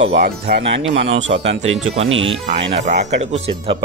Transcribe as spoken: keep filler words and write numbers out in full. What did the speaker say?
వాగ్దానాన్ని మనం స్వతంత్రించుకొని ఆయన రాకడకు సిద్ధ.